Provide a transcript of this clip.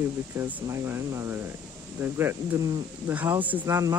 Because my grandmother, the house is not